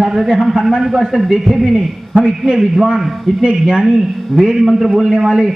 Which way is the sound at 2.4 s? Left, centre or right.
Centre.